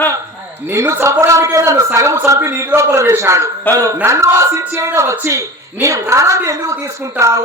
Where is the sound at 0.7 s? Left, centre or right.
Right.